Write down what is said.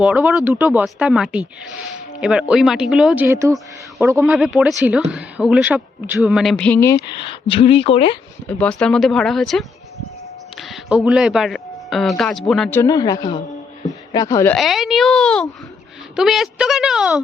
বড় বড় দুটো বস্তা মাটি। এবার ওই মাটিগুলো যেহেতু ওরকমভাবে পড়েছিল, ওগুলো সব মানে ভেঙে ঝুড়ি করে ওই বস্তার মধ্যে ভরা হয়েছে। ওগুলো এবার গাছ বোনার জন্য রাখা হলো। এই নিউ, তুমি এসছো কেন?